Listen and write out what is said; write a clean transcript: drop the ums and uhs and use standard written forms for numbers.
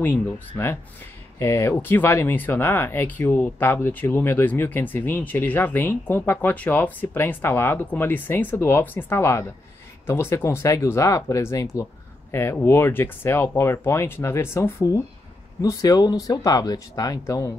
Windows, né? O que vale mencionar é que o tablet Lumia 2520 ele já vem com o pacote Office pré-instalado, com uma licença do Office instalada. Então você consegue usar, por exemplo, Word, Excel, PowerPoint na versão full no seu tablet, tá? Então